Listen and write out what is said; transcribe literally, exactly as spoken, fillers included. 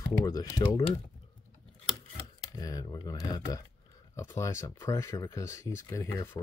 For the shoulder. And we're gonna have to apply some pressure because he's been here for